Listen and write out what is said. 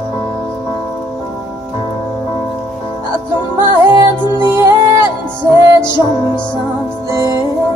I threw my hands in the air and said, show me something.